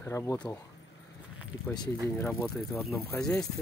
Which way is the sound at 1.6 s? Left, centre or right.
Centre.